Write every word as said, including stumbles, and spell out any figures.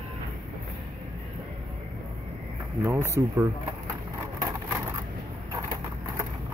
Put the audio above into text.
No super.